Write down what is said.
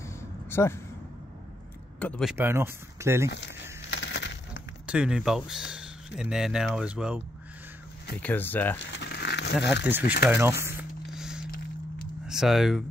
So, got the wishbone off, clearly. Two new bolts in there now as well, because never had this wishbone off. So